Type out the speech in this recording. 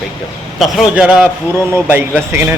বাইকটা। তাছাড়াও যারা পুরনো বাইক বা সেকেন্ড হ্যান্ড।